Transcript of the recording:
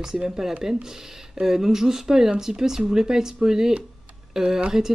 C'est même pas la peine. Donc je vous spoil un petit peu, si vous voulez pas être spoilé, arrêtez.